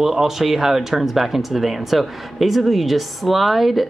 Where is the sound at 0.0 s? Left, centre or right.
Centre.